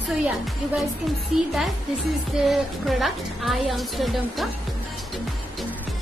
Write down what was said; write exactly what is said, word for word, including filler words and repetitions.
So yeah, you guys can see that this is the product I Amsterdam का।